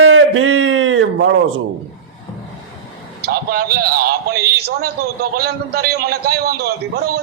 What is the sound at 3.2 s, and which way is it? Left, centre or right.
A man's voice, right.